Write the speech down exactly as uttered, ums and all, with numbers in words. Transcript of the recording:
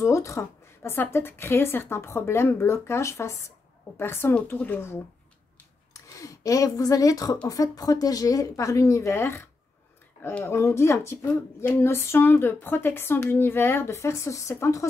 Autres, ça va peut-être créer certains problèmes, blocages face aux personnes autour de vous. Et vous allez être en fait protégé par l'univers. Euh, on nous dit un petit peu, il y a une notion de protection de l'univers, de faire ce, cette introspection.